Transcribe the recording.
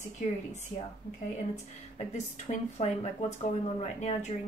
Insecurities here, okay? And it's like this twin flame, like what's going on right now during